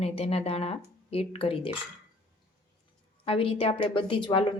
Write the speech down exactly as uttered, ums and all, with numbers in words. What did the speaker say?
અને તેના દાણા એડ કરી દઈશું. આવી રીતે આપણે બધી જ વાલોર.